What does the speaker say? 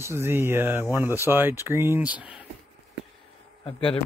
This is the one of the side screens. I've got it.